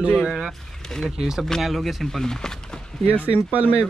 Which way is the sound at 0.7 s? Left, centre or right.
Centre.